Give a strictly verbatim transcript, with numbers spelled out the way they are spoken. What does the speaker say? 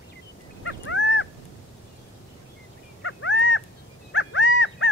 (no speech)